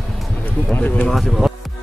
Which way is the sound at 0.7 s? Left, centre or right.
Left.